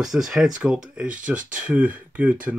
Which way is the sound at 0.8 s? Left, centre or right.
Right.